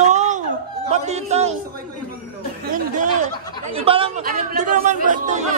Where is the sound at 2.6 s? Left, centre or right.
Right.